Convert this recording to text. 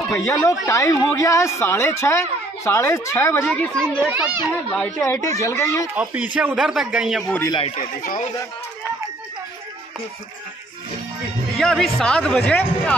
भैया लोग टाइम हो गया है 6:30, 6:30 बजे की सीन देख सकते हैं। लाइटें वाइटें जल गई हैं और पीछे उधर तक गई हैं पूरी लाइटें, दिखाओ उधर। भैया अभी 7 बजे।